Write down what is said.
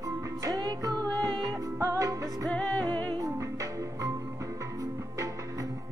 Take away all this pain.